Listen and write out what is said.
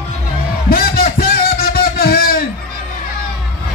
बाबा साहेब अमर रहे।